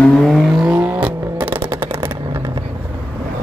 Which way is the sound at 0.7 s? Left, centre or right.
Right.